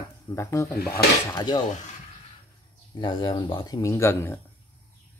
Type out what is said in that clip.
Mình bắt nước mình bỏ cái sả vô là mình bỏ thêm miếng gừng nữa.